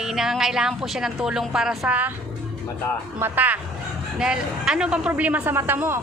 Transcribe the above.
Nangangailangan po siya ng tulong para sa Mata. mata. Dahil ano bang problema sa mata mo?